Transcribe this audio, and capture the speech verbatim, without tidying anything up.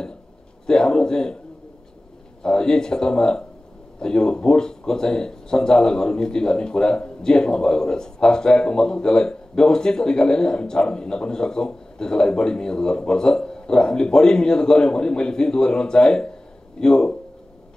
त्यही हाम्रो चाहिँ यही क्षेत्रमा यो बोर्डको चाहिँ सञ्चालकहरू नियुक्ति गर्ने कुरा जेठमा भएको रहेछ। फास्ट ट्र्याकको मतलब त्यसलाई व्यवस्थित तरिकाले नै हामी चाँडो हिँड्न पनि सक्छौँ। त्यसको लागि बढी मिहिनेत गर्नुपर्छ र हामीले बढी मिहिनेत गऱ्यौँ भने, मैले फेरि दोहोऱ्याउन चाहेँ, यो।